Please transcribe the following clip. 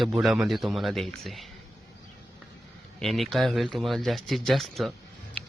बुडामध्ये तुम्हाला द्यायचं आहे. याने काय होईल, तुम्हाला जास्तीत जास्त.